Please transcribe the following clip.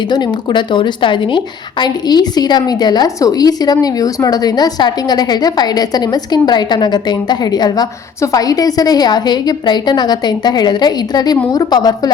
ಇದು ನಿಮಗೂ ಕೂಡ ತೋರಿಸ್ತಾ ಇದ್ದೀನಿ. ಆ್ಯಂಡ್ ಈ ಸೀರಮ್ ಇದೆಯಲ್ಲ, ಸೊ ಈ ಸೀರಮ್ ನೀವು ಯೂಸ್ ಮಾಡೋದ್ರಿಂದ ಸ್ಟಾರ್ಟಿಂಗಲ್ಲೇ ಹೇಳಿದೆ, 5 ಡೇಸಲ್ಲಿ ನಿಮ್ಮ ಸ್ಕಿನ್ ಬ್ರೈಟನ್ ಆಗುತ್ತೆ ಅಂತ ಹೇಳಿ ಅಲ್ವಾ? ಸೊ 5 ಡೇಸಲ್ಲಿ ಹೇಗೆ ಬ್ರೈಟನ್ ಆಗುತ್ತೆ ಅಂತ ಹೇಳಿದ್ರೆ, ಇದರಲ್ಲಿ ಮೂರು ಪವರ್ಫುಲ್.